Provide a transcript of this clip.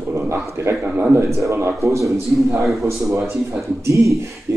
Oder direkt nacheinander in selber Narkose und 7 Tage postoperativ hatten die, die